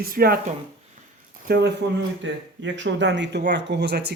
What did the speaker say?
Зі святом телефонуйте, якщо даний товар кого зацікавив.